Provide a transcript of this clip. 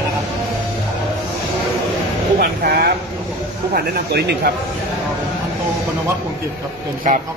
ผู้พันครับ ผู้พันแนะนำตัวนิดหนึ่งครับ ผมพันโทบรรณวัฒน์คงจิตครับเป็น ครับ